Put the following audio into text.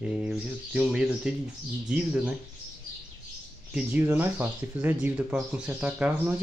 Eu já tenho medo até de dívida, né? Porque dívida não é fácil. Se fizer dívida para consertar carro, não.